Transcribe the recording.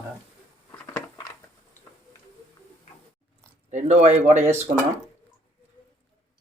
రెండో వాయి కూడా వేసుకుందాం.